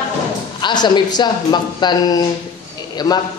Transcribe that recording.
Sa MIPSA, Mactan.